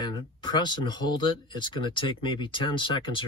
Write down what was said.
And press and hold it. It's going to take maybe 10 seconds or